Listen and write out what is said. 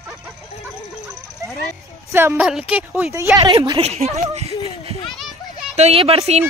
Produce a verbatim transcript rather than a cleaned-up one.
संभल के, उई तो यार मर गए। तो ये बरसीन।